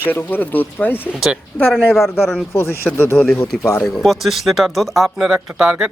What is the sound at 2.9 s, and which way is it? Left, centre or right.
Speech, left.